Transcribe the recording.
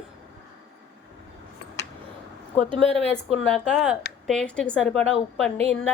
కొత్తిమీర వేసుకున్నాక టేస్ట్కి సరిపడా ఉప్పు అండి.